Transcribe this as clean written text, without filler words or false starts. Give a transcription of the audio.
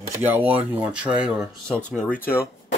If you got one you want to trade or sell to me at retail,